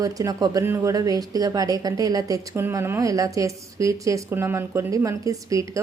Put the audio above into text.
వచ్చిన కొబ్బరిని కూడా వేస్ట్గా పడేయకంటే ఇలా తెచ్చుకుని మనము ఇలా స్వీట్ చేసుకున్నాం అనుకోండి, మనకి స్వీట్గా.